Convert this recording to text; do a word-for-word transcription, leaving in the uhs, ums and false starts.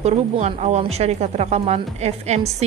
Perhubungan Awam Syarikat Rakaman F M C.